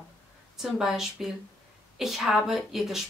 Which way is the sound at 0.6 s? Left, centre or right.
Centre.